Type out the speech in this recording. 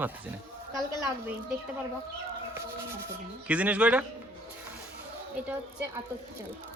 পারতেছি না। কালকে লাগবে, দেখতে পারবো। কি জিনিস গো এটা? এটা হচ্ছে আতপ চাল।